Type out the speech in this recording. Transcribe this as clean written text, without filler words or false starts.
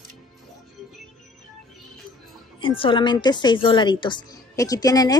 En solamente 6 dolaritos. Y aquí tienen